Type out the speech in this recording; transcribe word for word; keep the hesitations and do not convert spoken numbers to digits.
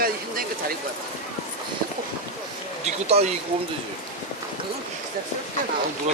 현장에 잘 입고 왔다. 니거 딱 입고 오면 되지. 그건 진짜 쓸데나. 아, 누가.